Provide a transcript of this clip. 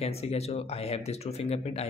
Can see guys, so I have this true fingerprint. I